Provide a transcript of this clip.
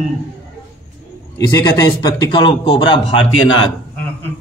इसे कहते हैं स्पेक्टिकल कोबरा, भारतीय नाग।